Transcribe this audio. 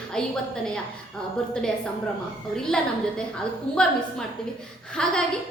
50ನೆಯ ಬರ್ತ್ಡೇಯ ಸಂಭ್ರಮ. ಅವರಿಲ್ಲ ನಮ್ಮ ಜೊತೆ, ಅದು ತುಂಬ ಮಿಸ್ ಮಾಡ್ತೀವಿ. ಹಾಗಾಗಿ.